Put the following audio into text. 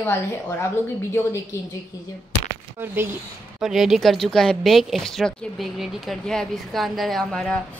वाले हैं और आप लोग भी वीडियो को देख के एंजॉय कीजिए। और बैग पर रेडी कर चुका है, बैग एक्स्ट्रा के बैग रेडी कर दिया है। अभी इसका अंदर है हमारा।